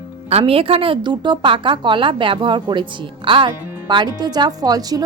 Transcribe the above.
আমি এখানে দুটো পাকা কলা ব্যবহার করেছি, আর বাড়িতে যা ফল ছিল।